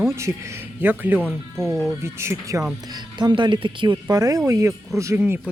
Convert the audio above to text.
Ночі, як льон по відчуттям. Там далі такі от парео є кружевні.